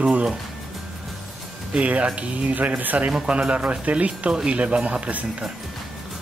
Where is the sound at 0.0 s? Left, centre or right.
Right.